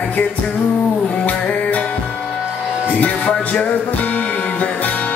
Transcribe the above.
I can do it if I just believe it.